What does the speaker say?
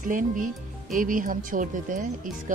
लेन भी ये भी हम छोड़ देते हैं। इसका।